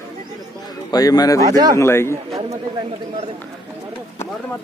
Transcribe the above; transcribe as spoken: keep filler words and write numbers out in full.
और ये मैंने देख देख रंग लाएगी।